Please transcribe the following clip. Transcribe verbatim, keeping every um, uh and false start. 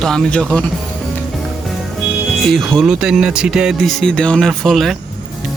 তো আমি যখন এই হলুদ এন্না ছিটাই দিছি, দেওয়ানোর ফলে।